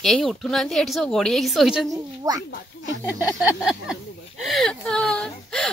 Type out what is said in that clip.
କେହି ଉଠୁନାହାନ୍ତି, ଏଠି ସବୁ ଘୋଡ଼ି ହେଇକି ଶୋଇଛନ୍ତି।